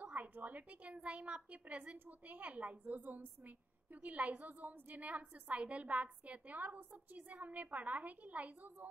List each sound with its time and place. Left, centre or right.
0.0 s a woman's voice: right